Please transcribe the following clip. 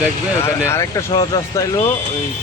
দেখবে ওখানে। আরেকটা সহজ রাস্তা হলো ওই।